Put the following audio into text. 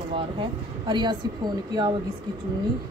सलवार है। और या शिफॉन की आवेगी इसकी चुन्नी।